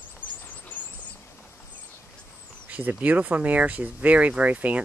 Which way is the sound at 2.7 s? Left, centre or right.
Right.